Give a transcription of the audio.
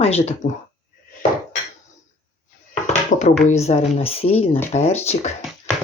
Майже таку. Попробую зараз на сіль, на перчик.